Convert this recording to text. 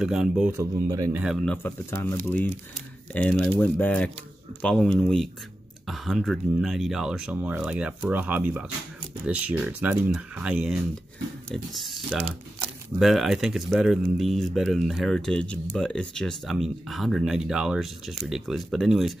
Have gotten both of them, but I didn't have enough at the time, I believe. And I went back following week, $190 somewhere like that for a hobby box this year. It's not even high end. It's better. I think it's better than these, better than the Heritage, but it's just, I mean, $190 is just ridiculous. But anyways,